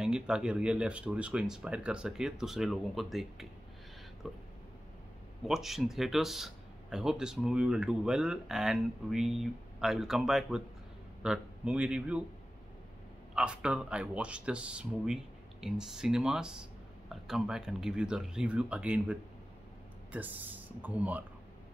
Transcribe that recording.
ताकि real life stories को inspire कर सके दूसरे लोगों को देख के। तो watch in theatres. I hope this movie will do well and I will come back with the movie review after I watch this movie in cinemas. I'll come back and give you the review again with this Ghoomar.